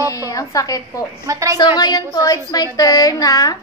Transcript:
Ang sakit po. So Matry nga din po sa ngayon po, it's my susunod turn na.